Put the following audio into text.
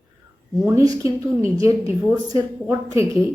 মনীষ কিন্তু নিজের ডিভোর্সের পর থেকেই।